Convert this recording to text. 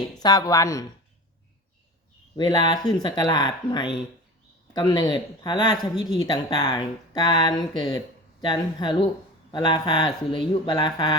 ทราบวัน เวลาขึ้นศักราชใหม่ กำเนิดพระราชพิธีต่างๆ การเกิดจันทรุปราคา สุริยุปราคา